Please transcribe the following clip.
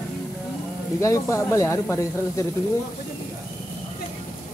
Digawe Pak bale anu pada 107.